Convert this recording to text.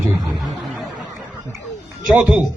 જોઈએ. ચોથું.